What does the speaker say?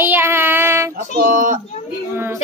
Iya ha. Opo.